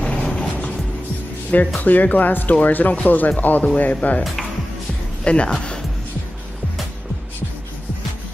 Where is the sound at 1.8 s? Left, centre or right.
Left.